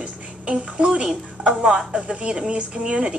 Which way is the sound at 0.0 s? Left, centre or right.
Right.